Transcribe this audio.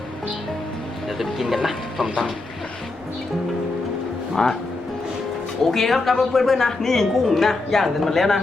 เดี๋ยวจะไปกินกันนะส้มตำ มา โอเคครับนะเพื่อนๆนะนี่กุ้งนะย่างเสร็จหมดแล้วนะ